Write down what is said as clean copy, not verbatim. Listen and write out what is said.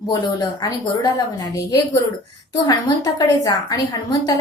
बोलवलं आणि गरुडाला म्हणाले, हे गरुड, तू हनुमंताकडे जा आणि हनुमंताला.